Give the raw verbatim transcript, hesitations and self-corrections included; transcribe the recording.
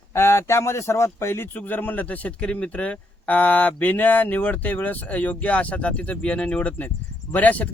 अ, त्यामध्ये सर्वात पहिली चूक जर म्हणलं तर शेतकरी मित्र अ, बेणं निवडते वेळेस योग्य अशा जातीचं बियाणं निवडत नाहीत. बऱ्याच शेतकरी.